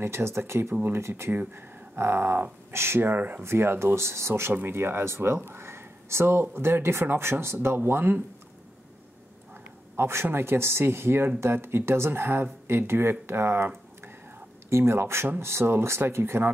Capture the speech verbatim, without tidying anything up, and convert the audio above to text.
It has the capability to uh, share via those social media as well. So there are different options. The one option I can see here that it doesn't have a direct uh, email option, so it looks like you cannot.